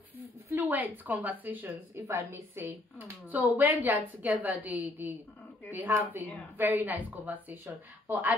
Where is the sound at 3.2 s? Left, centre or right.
Right.